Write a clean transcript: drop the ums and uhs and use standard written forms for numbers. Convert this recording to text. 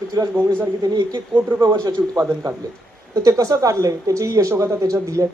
पृथ्वीराज भोंगळेसारखी त्यांनी 1-1 कोटी रुपये वर्षाचे उत्पादन काढले. तर ते कसं काढलंय त्याचीही यशोगाथा त्याच्यात दिली आहे.